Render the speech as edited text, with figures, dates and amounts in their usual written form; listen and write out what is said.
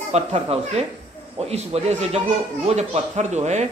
पत्थर था उसके, और इस वजह से जब वो जब पत्थर जो है।